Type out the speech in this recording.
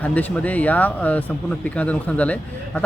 खानदेशमध्ये या संपूर्ण पिकांचं नुकसान झालं आहे. आता.